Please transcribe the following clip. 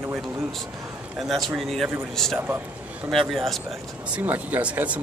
A way to lose. And that's where you need everybody to step up from every aspect. It seemed like you guys had some